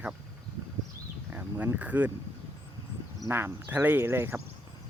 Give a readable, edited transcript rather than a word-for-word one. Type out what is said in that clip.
ครับ เหมือนคลื่น น้ำทะเลเลยครับ